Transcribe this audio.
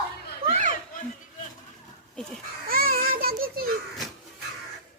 এই যে।